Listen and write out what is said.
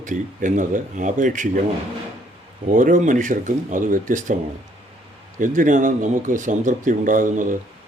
എന്നത് ആപേക്ഷികമാണ്. ഓരോ മനുഷ്യർക്കും അത് വ്യത്യസ്തമാണ്. എന്തിനാണ് നമുക്ക് സംതൃപ്തി ഉണ്ടാകുന്നത്?